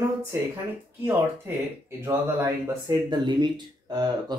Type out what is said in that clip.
হচ্ছে এখানে কি অর্থে draw the line বা set the limit.